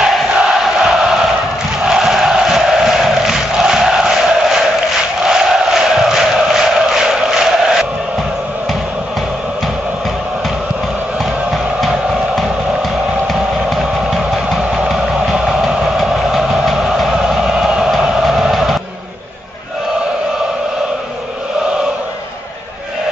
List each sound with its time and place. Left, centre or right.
0.0 s chant: centre
11.5 s music: centre
14.6 s music: centre
14.9 s music: centre